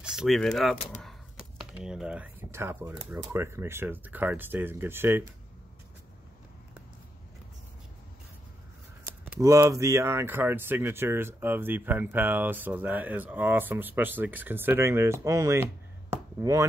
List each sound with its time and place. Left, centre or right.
0.0 s speech: centre
0.7 s speech: left
1.8 s speech: centre
9.0 s speech: centre